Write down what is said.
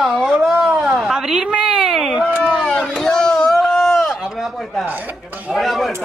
¡Hola! ¡Abrirme! ¡Hola, hola! ¡Abre la puerta! ¡Abre la puerta!